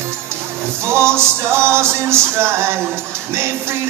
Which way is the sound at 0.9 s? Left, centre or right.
Right.